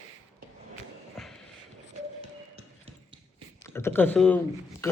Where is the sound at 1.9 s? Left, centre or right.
Centre.